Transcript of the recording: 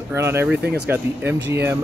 Run on everything. It's got the MGM